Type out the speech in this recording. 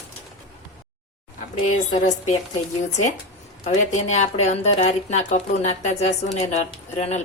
આપણે સરસ પેક થઈ ગયું છે. હવે તેને આપણે અંદર આ રીતના કપડું નાખતા જશું ને રનલ.